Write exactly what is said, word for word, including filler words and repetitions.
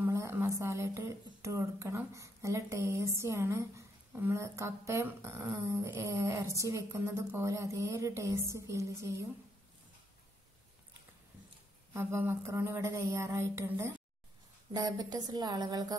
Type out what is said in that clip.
നമ്മൾ മസാലയിട്ട് ഇട്ട് കൊടുക്കണം. നല്ല ടേസ്റ്റിയാണ്. നമ്മൾ കപ്പയും ഇറച്ചി വെക്കുന്നത് പോലെ അതേ ഒരു ടേസ്റ്റ് ഫീൽ ചെയ്യും. അപ്പോൾ മക്രോണി ഇവിടെ തയ്യാറായിട്ടുണ്ട്. ഡയബറ്റീസ് ഉള്ള ആളുകൾക്ക്.